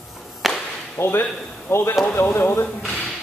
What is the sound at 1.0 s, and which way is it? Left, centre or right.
A man's voice, left.